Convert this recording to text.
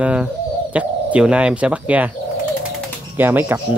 chắc chiều nay em sẽ bắt ra mấy cặp.